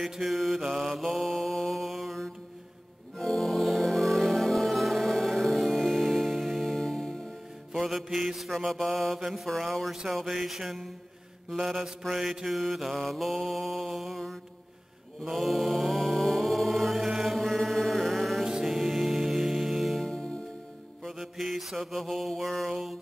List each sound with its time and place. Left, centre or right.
0.0 s mantra: centre
3.2 s music: centre
7.7 s mantra: centre
9.5 s mantra: centre
15.2 s chant: centre
17.0 s music: centre
18.4 s music: centre
20.1 s music: centre
21.1 s mantra: centre